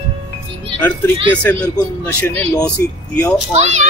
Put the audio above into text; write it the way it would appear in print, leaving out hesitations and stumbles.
हर तरीके से मेरे को नशे ने लॉस ही किया और मैं।